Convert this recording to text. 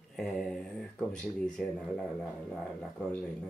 Come si dice la cosa in